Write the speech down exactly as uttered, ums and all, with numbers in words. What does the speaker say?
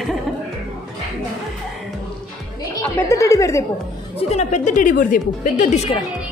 ఆ పెద్ద teddy bear తెప్పు Sita, నా పెద్ద టెడ్డీ బేర్ తెప్పు, పెద్ద తీసుకురా.